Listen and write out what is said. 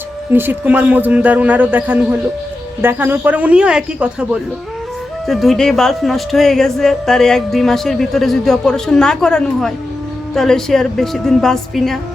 নিশীথ কুমার মজুমদার, ওনারও দেখানো হলো। দেখানোর পরে উনিও একই কথা বলল যে দুইটাই বাল্ব নষ্ট হয়ে গেছে, তার 1-2 মাসের ভিতরে যদি অপারেশন না করানো হয় তাহলে সে আর বেশি দিন বাঁচবি না।